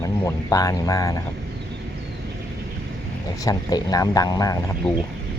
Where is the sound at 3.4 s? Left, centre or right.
Centre.